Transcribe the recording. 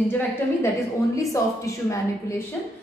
Gingivectomy, that is only soft tissue manipulation.